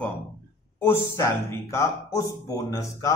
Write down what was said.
Firm उस salary का, उस बोनस का।